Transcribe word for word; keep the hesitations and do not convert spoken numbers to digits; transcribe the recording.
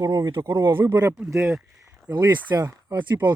Корові, то корова вибере, де листя, а ці палки.